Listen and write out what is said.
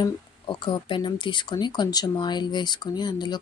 ఒక పెనం తీసుకొని కొంచెం ఆయిల్ వేసుకొని అందులో.